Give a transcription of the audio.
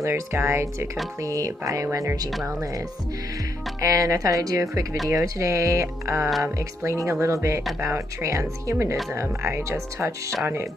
Healer's Guide to Complete Bioenergy Wellness. And I thought I'd do a quick video today explaining a little bit about transhumanism. I just touched on it.